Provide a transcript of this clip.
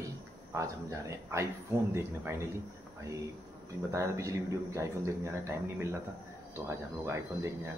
आज हम जा रहे हैं आईफोन देखने। फाइनली भाई बताया था पिछली वीडियो में कि आईफोन देखने जाना, टाइम नहीं मिल रहा था, तो आज हम लोग आईफोन देखने जा रहे हैं।